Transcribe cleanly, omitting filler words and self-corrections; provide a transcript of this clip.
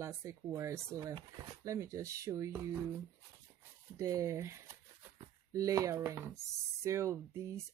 Classicwear. So let me just show you the layering. So these